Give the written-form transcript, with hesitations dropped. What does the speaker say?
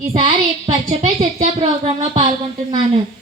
ఈసారి పరీక్షపై చర్చ ప్రోగ్రాంలో పాల్గొంటున్నాను.